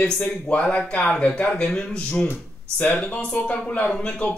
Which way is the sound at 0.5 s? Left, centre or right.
Left.